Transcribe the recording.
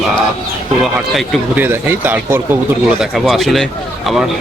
পুরো হাটটা একটু ঘুরিয়ে দেখাই, তারপর কবুতরগুলো দেখাবো। আসলে আমার